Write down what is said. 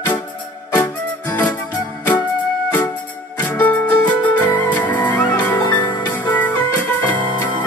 (no speech)